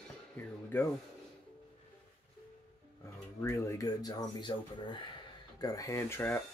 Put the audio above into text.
Here we go. A really good zombies opener. Got a Handtrap.